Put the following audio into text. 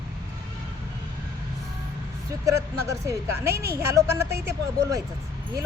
स्वीकृत नगरसेविका. नाही नाही, ह्या लोकांना तर इथे बोलवायचंच. हे.